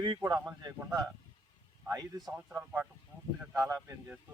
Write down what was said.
ఇవి కూడా అమలు చేయకుండా 5 సంవత్సరాల పాటు పూర్తిగా కాలాపయం చేస్తూ.